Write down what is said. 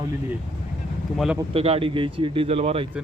लावलेली आहे. तुम्हाला फक्त गाडी घ्यायची, डिझेल भरायचं.